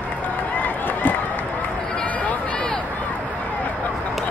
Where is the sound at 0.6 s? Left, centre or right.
Left.